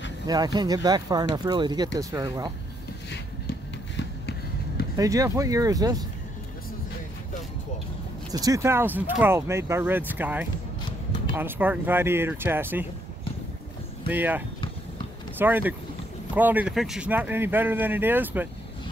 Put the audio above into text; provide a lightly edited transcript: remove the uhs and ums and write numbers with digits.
Yeah, I can't get back far enough really to get this very well. Hey Jeff, what year is this? This is a 2012. It's a 2012 made by Redsky on a Spartan Gladiator chassis. Sorry, the quality of the picture's not any better than it is, but